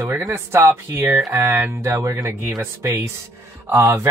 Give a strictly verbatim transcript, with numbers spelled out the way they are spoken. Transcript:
So we're gonna stop here and uh, we're gonna give a space. Uh,